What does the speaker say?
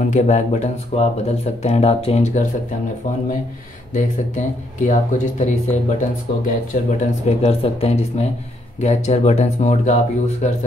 के back buttons को आप बदल सकते हैं एंड आप चेंज कर सकते हैं अपने फ़ोन में। देख सकते हैं कि आपको जिस तरीके से बटन्स को गेस्चर बटन्स पे कर सकते हैं, जिसमें gesture buttons mode का आप यूज़ कर सकते।